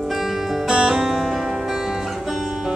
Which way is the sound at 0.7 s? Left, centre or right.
Centre.